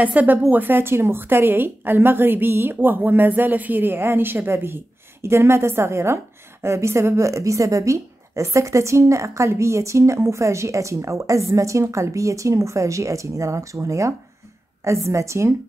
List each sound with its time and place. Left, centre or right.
0.0 s a woman's voice: right